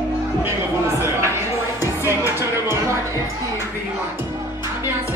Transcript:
Big up on yourself. Signature, man. FTV, man.